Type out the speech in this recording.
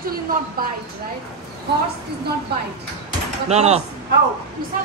Actually not bite, right? Horse is not bite. But No. Horse, Oh.